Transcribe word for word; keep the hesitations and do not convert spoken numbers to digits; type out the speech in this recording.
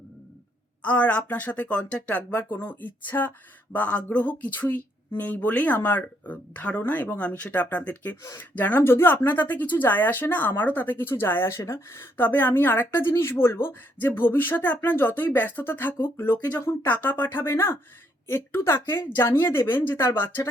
আর আপনার সাথে কন্ট্যাক্ট রাখবার কোনো ইচ্ছা বা আগ্রহ কিছুই নেই বলেই আমার ধারণা, এবং আমি সেটা আপনাদেরকে জানালাম। যদিও আপনার তাতে কিছু যায় আসে না, আমারও তাতে কিছু যায় আসে না। তবে আমি আরেকটা জিনিস বলবো যে ভবিষ্যতে আপনার যতই ব্যস্ততা থাকুক, লোকে যখন টাকা পাঠাবে না, একটু তাকে জানিয়ে দেবেন যে তার বাচ্চাটা।